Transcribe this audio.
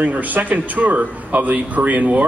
During her second tour of the Korean War.